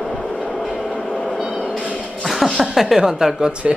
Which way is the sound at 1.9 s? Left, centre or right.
Left.